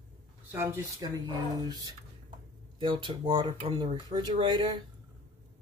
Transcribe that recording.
So I'm just going to use filtered water from the refrigerator.